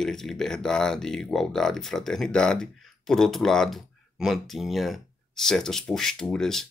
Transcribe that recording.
De liberdade, igualdade e fraternidade, por outro lado, mantinha certas posturas.